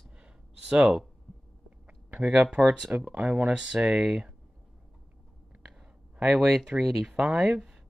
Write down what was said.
So, we got parts of, I want to say, Highway 385.